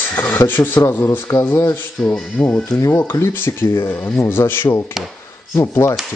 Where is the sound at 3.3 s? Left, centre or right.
Left.